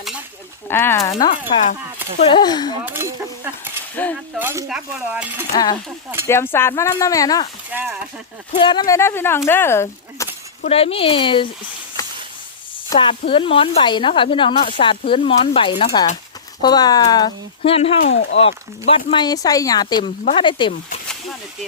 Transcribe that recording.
เนาะค่ะ ตอนซับบอลอน เตรียมสาดมานำนะแม่เนาะ จ้า เพื่อน้ำแม่เด้อพี่น้องเด้อ ผู้ใดมี สาดพื้นหมอนใบเนาะค่ะพี่น้องเนาะสาดพื้นหมอนใบเนาะค่ะ เพราะว่าเฮือนเฮาออกวัดใหม่ใส่หญ้าเต็มบ่ทันได้เต็ม มาเต็